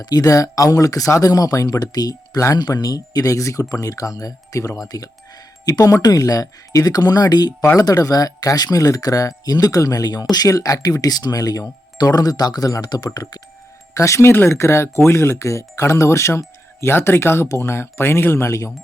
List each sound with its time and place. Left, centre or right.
0.1 s speech: left
2.4 s speech: left
13.9 s speech: left
14.2 s speech: left
16.8 s speech: left